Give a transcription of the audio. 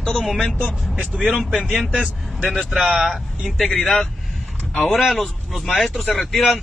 Todo momento estuvieron pendientes de nuestra integridad. Ahora los maestros se retiran.